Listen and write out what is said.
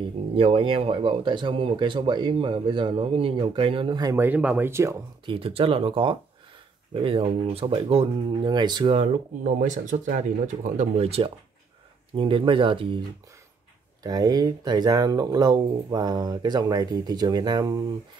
Nhiều anh em hỏi bảo tại sao mua một cây 67 mà bây giờ nó có như nhiều cây nó hai mấy đến ba mấy triệu, thì thực chất là nó có. Bởi vì dòng 67 Gold như ngày xưa lúc nó mới sản xuất ra thì nó chỉ khoảng tầm 10 triệu. Nhưng đến bây giờ thì cái thời gian nó cũng lâu và cái dòng này thì thị trường Việt Nam.